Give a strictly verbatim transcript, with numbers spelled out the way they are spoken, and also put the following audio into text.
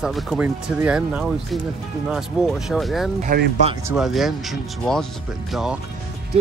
That we're coming to the end now. We've seen the, the nice water show at the end. Heading back to where the entrance was. It's a bit dark.